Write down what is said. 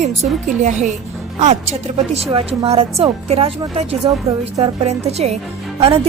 सुरू केली आहे. आज छत्रपती शिवाजी महाराज चौक ते राजमाता जिजाऊ प्रवेशद्वारपर्यंतचे अनधिकृत.